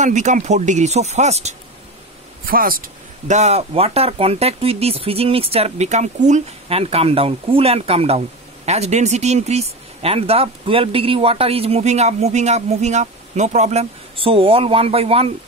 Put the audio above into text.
Become 4 degree. So first the water contact with this freezing mixture become cool and come down, cool and come down as density increase, and the 12-degree water is moving up, moving up, moving up, no problem. So all one by one.